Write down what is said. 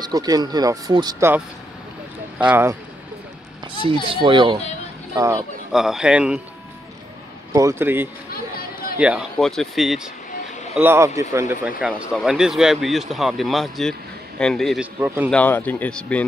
Cooking, you know, food stuff, seeds for your hen, poultry, yeah, poultry feeds, a lot of different kind of stuff. And this is where we used to have the masjid, and it is broken down. I think it's been.